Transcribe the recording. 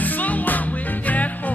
Someone we get home.